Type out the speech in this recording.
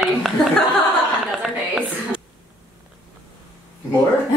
He does our face. More?